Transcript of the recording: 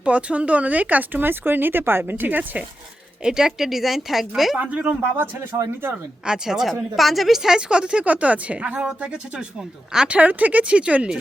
পছন্দ অনুযায়ী কাস্টমাইজ করে নিতে পারবেন, ঠিক আছে? এটা একটা ডিজাইন থাকবে। পাঞ্জাবি কোন বাবা ছেলে সবাই নিতে পারবেন। আচ্ছা, পাঞ্জাবির সাইজ কত থেকে কত আছে? 18 থেকে 46 পর্যন্ত। 18 থেকে 46।